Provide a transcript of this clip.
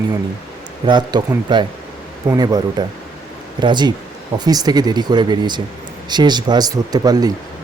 নেই। রাত তখন প্রায় 11:45। রাজীব অফিস থেকে দেরি করে বেরিয়েছে। শেষ বাস ধরতে পারলেই।